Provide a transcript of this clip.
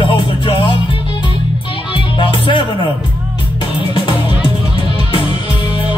To hold their job. About 7 of them.